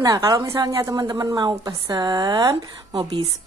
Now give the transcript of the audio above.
Nah, kalau misalnya teman-teman mau pesen, mau.